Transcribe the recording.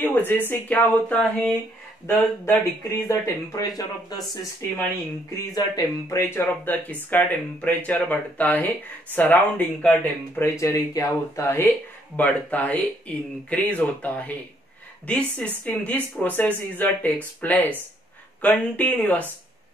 वजह से क्या होता है? The decrease the temperature of the system आणि increase the temperature of the, किसका टेम्परेचर बढ़ता है? सराउंडिंग का टेम्परेचर क्या होता है? बढ़ता है, इंक्रीज होता है। This system, this process is a takes place continuous.